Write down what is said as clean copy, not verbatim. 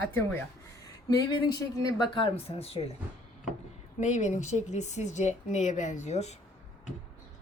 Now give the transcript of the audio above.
Atemoya. Meyvenin şekline bakar mısınız şöyle? Meyvenin şekli sizce neye benziyor?